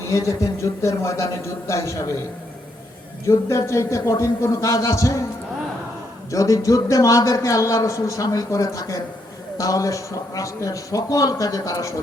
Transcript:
নিয়ে যেতেন যুদ্ধের ময়দানে যোদ্ধা হিসাবে। যুদ্ধের চাইতে কঠিন কোনো কাজ আছে? যদি যুদ্ধে মাদেরকে আল্লাহ রসুল সামিল করে থাকেন, তাহলে রাষ্ট্রের সকল কাজে তারা।